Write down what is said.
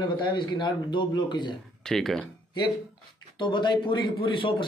बताया इसकी नाड़ 2 ब्लॉकेज है। ठीक है। एक तो बताई पूरी की पूरी 100%